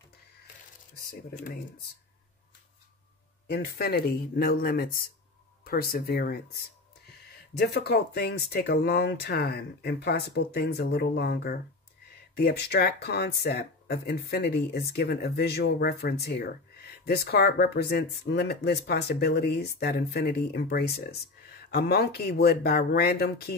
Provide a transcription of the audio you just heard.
Let's see what it means. Infinity, no limits, perseverance. Difficult things take a long time, impossible things a little longer. The abstract concept of infinity is given a visual reference here. This card represents limitless possibilities that infinity embraces. A monkey would, by random